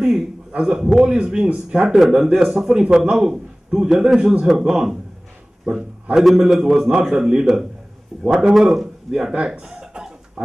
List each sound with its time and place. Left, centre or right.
0.5 s a man's voice: centre
5.7 s a man's voice: right
6.1 s a man's voice: centre
9.5 s a sound: centre